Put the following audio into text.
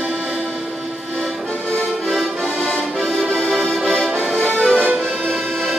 (no speech)